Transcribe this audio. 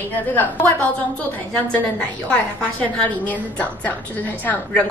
一个这个外包装做的很像真的奶油，后来才发现它里面是长这样，就是很像人。